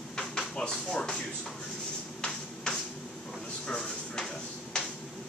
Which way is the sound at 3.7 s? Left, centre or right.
Centre.